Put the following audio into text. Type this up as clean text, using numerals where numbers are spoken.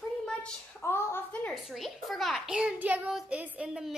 Pretty much all of the nursery. Forgot, and Diego's is in the